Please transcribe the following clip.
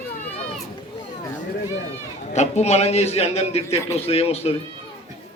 తప్పు మనం చేసి అందరిని తిడితే ఎట్లా వస్తుంది, ఏమొస్తుంది?